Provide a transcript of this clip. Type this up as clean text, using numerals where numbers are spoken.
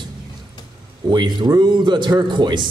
We threw the turquoise.